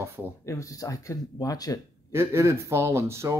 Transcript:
Awful. It was just, I couldn't watch it. It had fallen so